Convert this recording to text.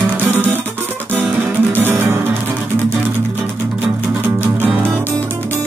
(no speech)